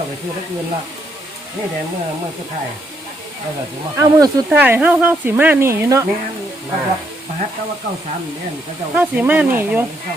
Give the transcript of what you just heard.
ไปซื้อทั้งอื่นละนี่แต่เมื่อสุดท้ายแล้วก็สิมา เอามือสุดท้ายเฮาสิมานี่อยู่เนาะ แม่นเขาบอกมหัดก็ว่า93เนี่ยเขาเจ้า เฮาสิมานี่อยู่